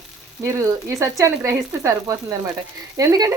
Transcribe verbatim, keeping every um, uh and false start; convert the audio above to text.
మీరు ఈ సత్యాన్ని గ్రహిస్తే సరిపోతుంది అనమాట. ఎందుకంటే.